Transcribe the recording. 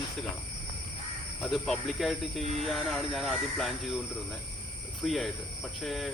കാണാം. അത് പബ്ലിക്കായിട്ട് ചെയ്യാനാണ് ഞാൻ ആദ്യം പ്ലാൻ ചെയ്തുകൊണ്ടിരുന്നത്, ഫ്രീ ആയിട്ട്. പക്ഷേ